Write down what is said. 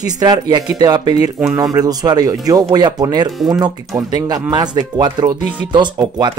Registrar y aquí te va a pedir un nombre de usuario. Yo voy a poner uno que contenga más de 4 dígitos o 4